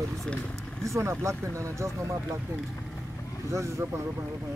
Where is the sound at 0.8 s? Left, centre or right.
Right.